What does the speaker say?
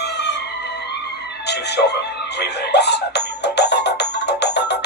Sushovan Remix.